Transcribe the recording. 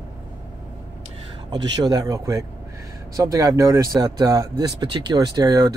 I'll just show that real quick. Something I've noticed that this particular stereo